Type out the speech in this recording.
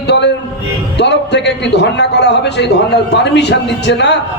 দলের তরফ থেকে একটি ধর্ণা করা হবে, সেই ধর্নার পারমিশন দিচ্ছে না।